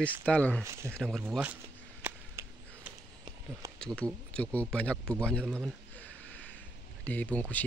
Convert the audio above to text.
Kristal yang sedang berbuah. Cukup banyak buahnya teman-teman. Dibungkusi.